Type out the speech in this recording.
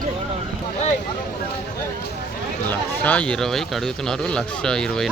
1,20,000కి అడుగుతున్నారు. 1,20,000.